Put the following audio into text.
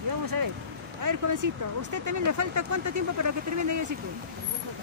Y vamos a ver. A ver, jovencito, ¿usted también le falta cuánto tiempo para que termine el ciclo?